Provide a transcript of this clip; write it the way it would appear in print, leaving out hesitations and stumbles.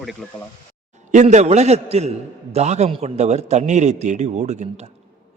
வீடியோக்குள்ள போகலாம். இந்த உலகத்தில் தாகம் கொண்டவர் தண்ணீரை தேடி ஓடுகின்றார்.